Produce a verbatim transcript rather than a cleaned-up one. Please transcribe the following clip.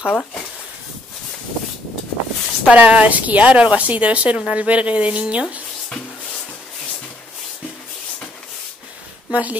Para esquiar o algo así. Debe ser un albergue de niños. Más.